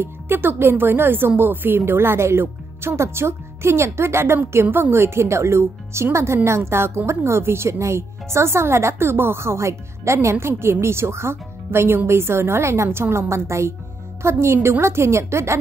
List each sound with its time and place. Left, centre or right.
0.0 s speech: right